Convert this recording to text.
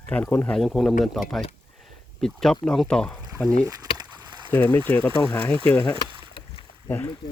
การค้นหายังคงดำเนินต่อไป ปิดจ็อบน้องต่อวันนี้ เจอไม่เจอก็ต้องหาให้เจอฮะ นะ